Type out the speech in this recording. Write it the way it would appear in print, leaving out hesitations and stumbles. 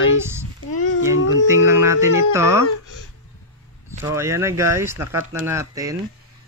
Guys, yan, gunting lang natin ito. So, ayan na guys, nakat na natin.